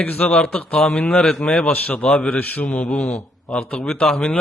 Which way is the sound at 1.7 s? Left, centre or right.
Left.